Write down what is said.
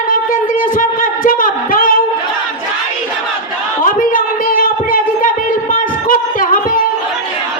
কেন্দ্রীয় সরকার জবাব দাও। অবিলম্বে অপরাজিতা বিল পাশ করতে হবে।